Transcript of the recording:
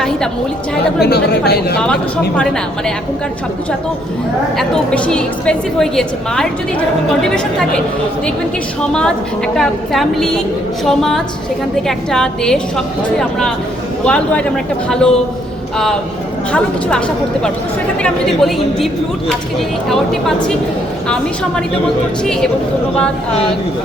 চাহিদা, মৌলিক চাহিদাগুলো মেটাতে পারে। বাবা তো সব পারে না, মানে এখনকার সব কিছু এত এত বেশি এক্সপেন্সিভ হয়ে গিয়েছে। মায়ের যদি যেরকম কন্ট্রিবিউশন থাকে, দেখবেন কি সমাজ, একটা ফ্যামিলি, সমাজ, সেখান থেকে একটা দেশ, সব কিছুই আমরা ওয়ার্ল্ড ওয়াইড আমরা একটা ভালো ভালো কিছু আশা করতে পারবো। তো সেখান থেকে আমি যদি বলি, in deep root আজকে যে অ্যাওয়ার্ডটি পাচ্ছি, আমি সম্মানিত বোধ করছি এবং ধন্যবাদ।